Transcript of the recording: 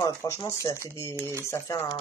Franchement, ça fait un.